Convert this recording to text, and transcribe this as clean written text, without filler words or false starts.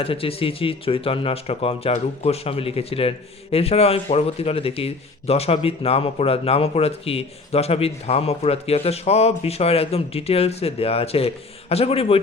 হচ্ছে শ্রী শ্রী চৈতন্যাষ্টকম, যা রূপ গোস্বামী লিখেছিলেন। এছাড়াও আমি পরবর্তীকালে দেখি দশাবিদ নাম অপরাধ, নাম অপরাধ কী, দশাবিদ ধাম অপরাধ কী, অর্থাৎ সব বিষয়ের একদম ডিটেলসে দেওয়া আছে। আশা করি বই।